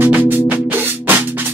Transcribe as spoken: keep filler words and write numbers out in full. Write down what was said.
(no speech)